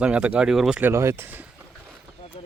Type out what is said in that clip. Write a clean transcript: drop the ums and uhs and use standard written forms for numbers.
आम्ही आता गाडीवर बसलेलो आहेत.